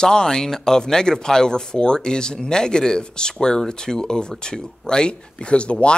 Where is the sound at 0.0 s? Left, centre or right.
Centre.